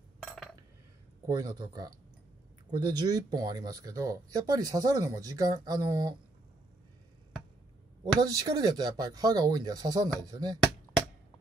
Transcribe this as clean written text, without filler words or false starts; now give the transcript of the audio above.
こういうのとか。これで11本ありますけど、やっぱり刺さるのも時間、同じ力でやったらやっぱり刃が多いんで刺さんないですよね。